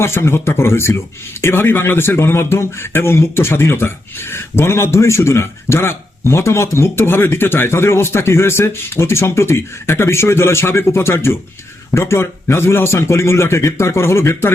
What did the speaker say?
সামনে হত্যা করা হয়েছিল। এভাবেই বাংলাদেশের গণমাধ্যম এবং মুক্ত স্বাধীনতা। গণমাধ্যমেই শুধু না, যারা মতামত মুক্তভাবে দিতে চায় তাদের অবস্থা কি হয়েছে? অতি সম্প্রতি একটা বিশ্ববিদ্যালয়ের সাবেক উপাচার্য ডক্টর নাজমুল হাসান কলিমুল্লাহকে গ্রেপ্তার করা হলো। গ্রেপ্তারের